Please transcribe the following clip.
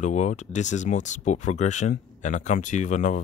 The world. This is Motorsport Progression, and I come to you with another